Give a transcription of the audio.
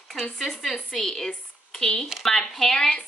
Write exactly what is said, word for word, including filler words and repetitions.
Consistency is key. My parents